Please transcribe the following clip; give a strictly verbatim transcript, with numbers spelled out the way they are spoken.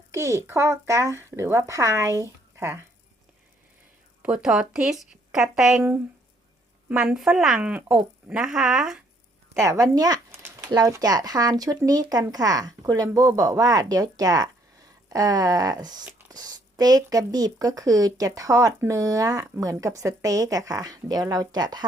Kaka หรือว่าพายค่ะ Potatisgratäng มันฝรั่งอบนะคะ แต่วันเนี้ยเราจะทานชุดนี้กันค่ะ คุณแลมโบ้บอกว่าเดี๋ยวจะเอ่อ steka biff ก็คือจะทอดเนื้อเหมือนกับสเต็กอะค่ะ เดี๋ยวเราจะท